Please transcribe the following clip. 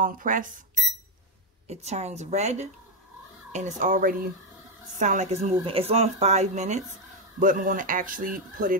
Long press, it turns red and it's already sound like it's moving. It's on 5 minutes, but I'm going to actually put it.